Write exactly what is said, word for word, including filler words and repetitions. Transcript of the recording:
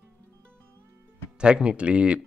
Technically,